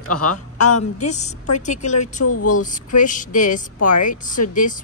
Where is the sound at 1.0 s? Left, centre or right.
Left.